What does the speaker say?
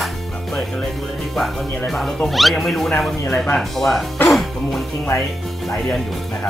มาเปิดกันเลยดูเลยดีกว่าว่ามีอะไรบ้างตรงๆผมก็ยังไม่รู้นะว่ามีอะไรบ้าง เพราะว่า ประมูลทิ้งไว้หลายเดือนอยู่นะครับ